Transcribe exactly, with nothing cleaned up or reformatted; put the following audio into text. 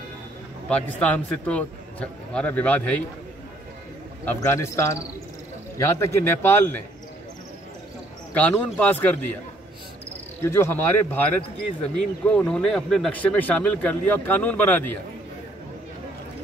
पाकिस्तान से तो हमारा विवाद है ही, अफगानिस्तान, यहां तक कि नेपाल ने कानून पास कर दिया कि जो हमारे भारत की जमीन को उन्होंने अपने नक्शे में शामिल कर लिया और कानून बना दिया।